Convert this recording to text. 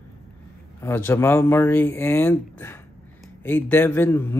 Jamal Murray and a Devin.